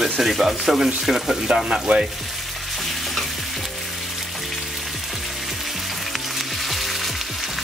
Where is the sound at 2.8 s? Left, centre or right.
Centre.